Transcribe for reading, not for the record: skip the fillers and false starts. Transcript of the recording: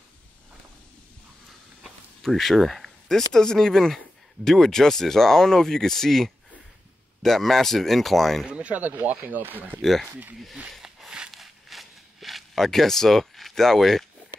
Pretty sure. This doesn't even do it justice. I don't know if you could see that massive incline. Let me try like walking up. And, like, Yeah. See if you can see. I guess so. That way.